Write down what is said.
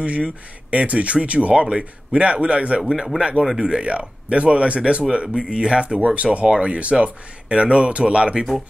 you and to treat you horribly. We're not going to do that, y'all. That's why, like I said, that's what you have to work so hard on yourself. And I know to a lot of people,